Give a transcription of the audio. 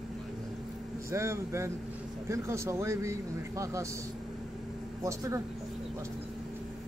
Zev ben Pinchas Halevi Mishpachas Lustiger? Lustiger.